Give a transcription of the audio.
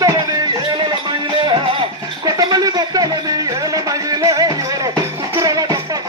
ஏழல மயிலே கொத்தமல்லி பத்தலனி ஏல மயிலே. குக்குரல.